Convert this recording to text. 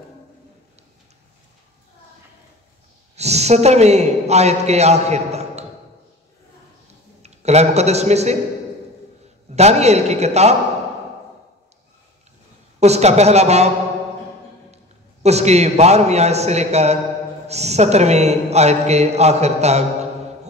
17वीं आयत के आखिर तक। कलाम मुक़द्दस में से दानिय्येल की किताब उसका पहला बाब उसकी 12वीं आयत से लेकर 17वीं आयत के आखिर तक।